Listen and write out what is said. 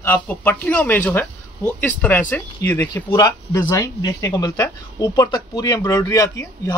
आपको पटलियों में जो है वो इस तरह से ये देखिए पूरा डिजाइन देखने को मिलता है। ऊपर तक पूरी एम्ब्रॉयडरी आती है।